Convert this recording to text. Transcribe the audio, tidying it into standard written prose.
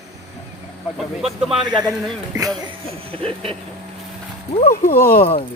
Pag dumami, gaganon na yun. Woo!